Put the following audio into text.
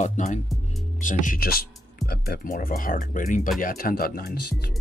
9, since she's just a bit more of a hard rating. But yeah, 10.9 is